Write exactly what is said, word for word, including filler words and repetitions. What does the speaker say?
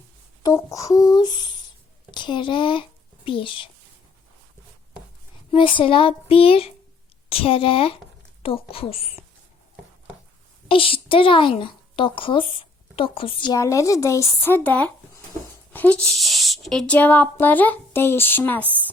dokuz kere bir. Mesela bir kere dokuz eşittir aynı. dokuz, dokuz. Yerleri değişse de hiç cevapları değişmez.